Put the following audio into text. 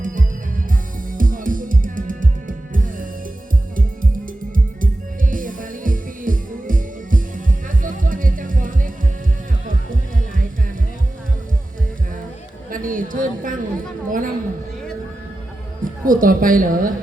ขอบคุณค่ะ นี่บาลีปีสู อาส่วนให้เจ้าของเลยค่ะ ขอบคุณหลายๆค่ะเนาะ ค่ะบัดนี้เชิญฟังหมอลำ คู่ต่อไปเหรอ